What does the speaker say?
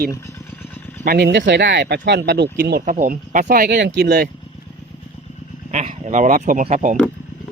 กิน ปลานิลก็เคยได้ปลาช่อนปลาดุกกินหมดครับผมปลาสร้อยก็ยังกินเลย อ่ะเดี๋ยวเรารับชมกันครับผม